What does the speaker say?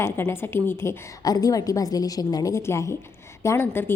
तयार करण्यासाठी मी इथे अर्धी वाटी भाजलेले शेंगदाणे घेतले आहे. त्यानंतर.